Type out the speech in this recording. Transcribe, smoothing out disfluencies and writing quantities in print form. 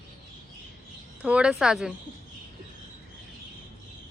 थोडस अजून.